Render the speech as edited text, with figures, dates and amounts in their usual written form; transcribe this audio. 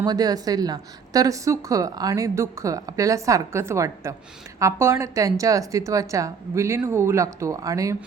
मध्ये असेल ना, तर सुख आणि दुःख आपल्याला सारखंच वाटतं. आपण त्यांच्या अस्तित्वाच्या विलीन होऊ लागतो आणि.